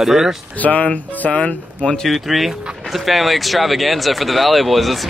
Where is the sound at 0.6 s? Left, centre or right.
Left.